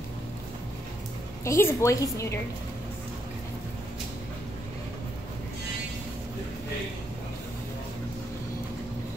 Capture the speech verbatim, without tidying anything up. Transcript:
Yeah, he's a boy. He's neutered.